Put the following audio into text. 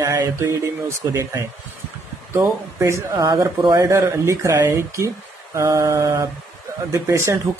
आया है तो ईडी में उसको देखा है, तो अगर प्रोवाइडर लिख रहा है कि the patient who